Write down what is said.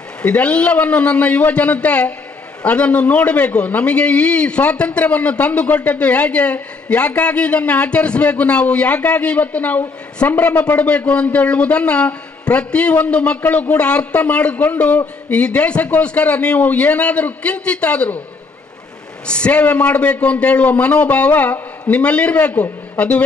ಇದೆಲ್ಲವನ್ನು ನನ್ನ ಯುವ ಜನತೆ ಅದನ್ನು ನೋಡಬೇಕು. ನಮಗೆ ಈ ಸ್ವಾತಂತ್ರ್ಯವನ್ನು ತಂದುಕೊಟ್ಟದ್ದು ಹೇಗೆ, ಯಾಕಾಗಿ ಇದನ್ನು ಆಚರಿಸಬೇಕು ನಾವು, ಯಾಕಾಗಿ ಇವತ್ತು ನಾವು ಸಂಭ್ರಮ ಪಡಬೇಕು ಅಂತ ಹೇಳುವುದನ್ನು ಪ್ರತಿ ಒಂದು ಮಕ್ಕಳು ಕೂಡ ಅರ್ಥ ಮಾಡಿಕೊಂಡು ಈ ದೇಶಕ್ಕೋಸ್ಕರ ನೀವು ಏನಾದರೂ ಕಿಂಚಿತ್ತಾದರೂ ಸೇವೆ ಮಾಡಬೇಕು ಅಂತ ಹೇಳುವ ಮನೋಭಾವ ನಿಮ್ಮಲ್ಲಿರಬೇಕು. ಅದು.